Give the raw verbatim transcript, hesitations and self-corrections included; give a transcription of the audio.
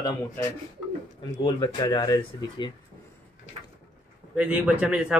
ज़्यादा मोटा है, हम गोल बच्चा जा रहा है जैसे देखिए। गाइस एक बच्चा हमने जैसा।